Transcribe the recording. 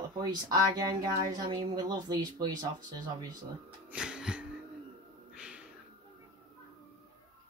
The police again, guys. I mean, we love these police officers, obviously.